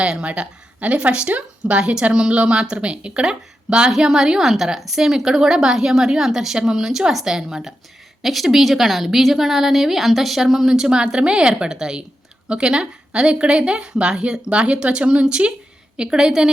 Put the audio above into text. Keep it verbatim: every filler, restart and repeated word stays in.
అనమాట. అదే ఫస్ట్ బాహ్య చర్మంలో మాత్రమే. ఇక్కడ బాహ్య మరియు అంతర సేమ్, ఇక్కడ కూడా బాహ్య మరియు అంతర్చర్మం నుంచి వస్తాయన్నమాట. నెక్స్ట్ బీజకణాలు. బీజకణాలు అనేవి అంతఃచర్మం నుంచి మాత్రమే ఏర్పడతాయి. ఓకేనా? అదే ఎక్కడైతే బాహ్య బాహ్య త్వచం నుంచి, ఎక్కడైతే.